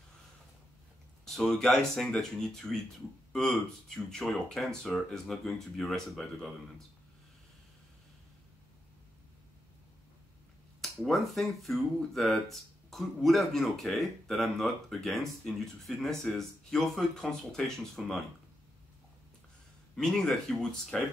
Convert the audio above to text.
So a guy saying that you need to eat herbs to cure your cancer is not going to be arrested by the government. One thing too that would have been okay, that I'm not against in YouTube Fitness, is he offered consultations for money. Meaning that he would Skype